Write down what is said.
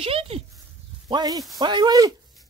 Gente. Olha aí, olha aí, olha aí.